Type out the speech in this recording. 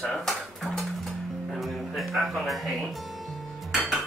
Then we're going to put it back on the heat.